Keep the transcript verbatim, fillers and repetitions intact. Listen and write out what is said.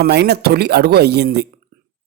తొలి అడుగు అయ్యింది.